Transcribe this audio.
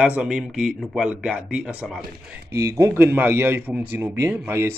La zanmi m ke nou pral gade ansanm avè m. E gon grenn maryaj pou m di nou byen, maryaj.